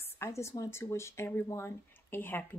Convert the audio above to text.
I just want to wish everyone a happy